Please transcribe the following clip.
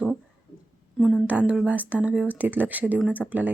म्हणून तांदूळ भाजताना व्यवस्थित लक्ष देऊनच आपल्याला.